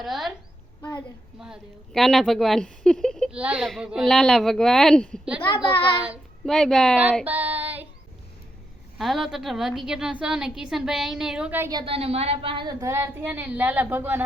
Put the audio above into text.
હર મહાદેવ. મહાદેવ. કાના ભગવાન. લાલા ભગવાન. લાલા ભગવાન. Laddu Gopal. Bye bye. Bye. હાલો તો વાગી ગયા છે ને કિશનભાઈ અહીં રોકાઈ ગયા હતા અને મારા પાસે તો ધરાર થયા ને લાલા ભગવાન.